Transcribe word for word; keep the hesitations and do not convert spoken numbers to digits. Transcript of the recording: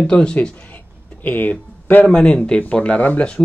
Entonces, eh, permanente por la Rambla Sur.